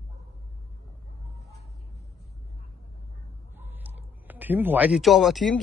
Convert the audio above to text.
Thím hỏi thì cho vào thím.